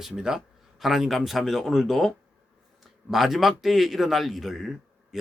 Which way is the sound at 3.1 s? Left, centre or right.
Centre.